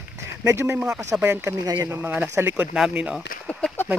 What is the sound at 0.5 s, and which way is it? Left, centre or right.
A man's voice, right.